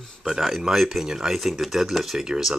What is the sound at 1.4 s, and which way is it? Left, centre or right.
Speech, centre.